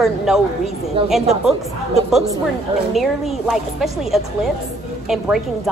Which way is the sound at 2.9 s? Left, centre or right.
Centre.